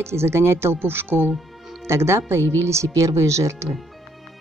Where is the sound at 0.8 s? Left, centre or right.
Right.